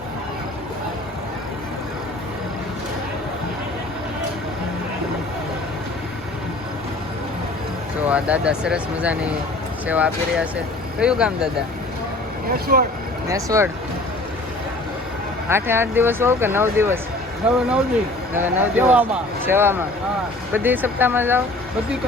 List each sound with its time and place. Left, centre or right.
8.1 s speech: centre
12.5 s speech: right
13.2 s speech: centre
15.4 s speech: centre